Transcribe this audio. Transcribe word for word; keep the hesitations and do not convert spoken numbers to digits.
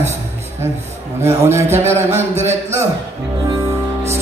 On a, on a un caméraman direct là.